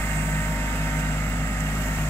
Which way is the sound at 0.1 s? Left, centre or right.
Left.